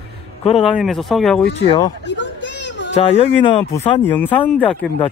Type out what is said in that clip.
걸어다니면서 소개하고 있지요. 자, 여기는 부산 영산대학교입니다.